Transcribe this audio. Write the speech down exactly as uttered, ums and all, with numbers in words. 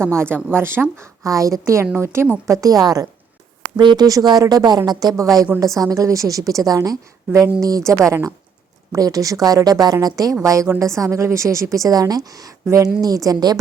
സമാജം. വർഷം ആയിരത്തി എണ്ണൂറ്റി മുപ്പത്തി ആറ്. ബ്രിട്ടീഷുകാരുടെ ഭരണത്തെ വൈകുണ്ഠസ്വാമികൾ വിശേഷിപ്പിച്ചതാണ് വെണ്ണീച ഭരണം. ബ്രിട്ടീഷുകാരുടെ ഭരണത്തെ വൈകുണ്ഠസ്വാമികൾ വിശേഷിപ്പിച്ചതാണ് വെൺനീചന്റെ.